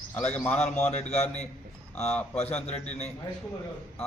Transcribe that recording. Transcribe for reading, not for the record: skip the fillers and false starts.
అలాగే మానాల మోహన్ రెడ్డి గారిని, ప్రశాంత్ రెడ్డిని,